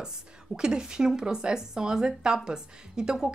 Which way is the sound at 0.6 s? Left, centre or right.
Centre.